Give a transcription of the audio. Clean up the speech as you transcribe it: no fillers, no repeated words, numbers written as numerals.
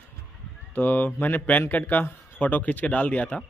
तो मैंने pan card का फ़ोटो खींच के डाल दिया था।